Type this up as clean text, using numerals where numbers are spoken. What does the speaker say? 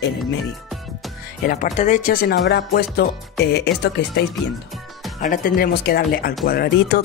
en el medio. En la parte derecha se nos habrá puesto esto que estáis viendo. Ahora tendremos que darle al cuadradito.